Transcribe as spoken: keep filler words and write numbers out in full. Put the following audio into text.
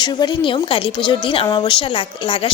শ্বশুরবাড়ির নিয়ম, কালী পুজোর দিন অমাবস্যা লাগার।